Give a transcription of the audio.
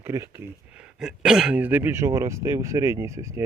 Крихкий. І здебільшого росте у середній сосні.